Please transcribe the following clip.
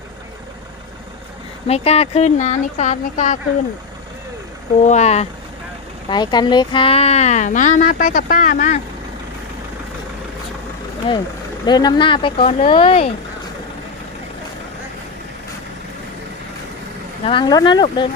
ไม่กล้าขึ้นนะนิคลาสไม่กล้าขึ้น กลัว ไปกันเลยค่ะ มามาไปกับป้ามา เออเดินนำหน้าไปก่อนเลย ระวังรถนะลูกเดิน